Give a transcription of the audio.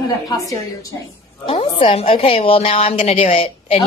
That posterior chain. Awesome. Okay, well, now I'm going to do it. And